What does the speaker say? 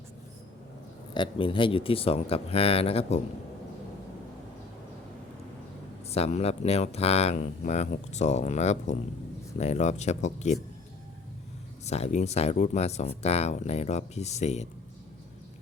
แอดมินให้อยู่ที่ 2 กับ 5 นะครับผม สำหรับแนวทางมา 62 นะครับผม ในรอบเฉพาะกิจ สายวิ่งสายรูดมา 29 ในรอบพิเศษ